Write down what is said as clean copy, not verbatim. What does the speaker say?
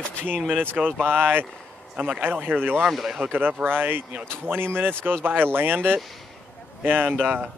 15 minutes goes by. I'm like, I don't hear the alarm. Did I hook it up right? You know, 20 minutes goes by, I land it. And